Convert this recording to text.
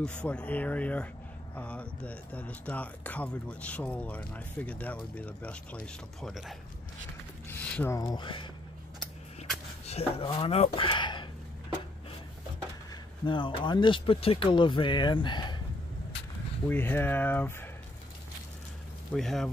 Foot area that is not covered with solar, and I figured that would be the best place to put it. So let's head on up. Now on this particular van, we have